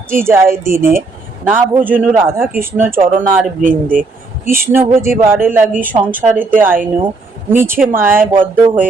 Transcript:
যায় দিনে, না ভজনু রাধাকৃষ্ণ চরণার বৃন্দে। কৃষ্ণ ভজিবারে লাগি সংসারেতে আইনু, মিছে মায়ায় বদ্ধ হয়ে।